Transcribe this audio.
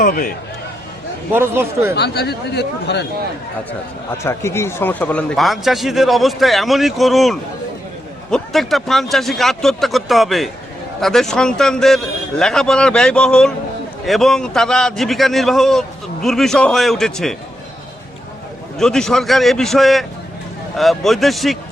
হবে। বরজ নষ্ট হয়ে। আচ্ছা আচ্ছা আচ্ছা, কি কি সমস্যা বলেন দেখি। পান চাষিদের অবস্থা এমনই করুন, প্রত্যেকটা পান চাষিকে আত্মহত্যা করতে হবে। তাদের সন্তানদের লেখাপড়ার ব্যয়বহুল এবং তারা জীবিকা নির্বাহ দুর্বিষহ হয়ে উঠেছে। যদি সরকার এ বিষয়ে বৈদেশিক।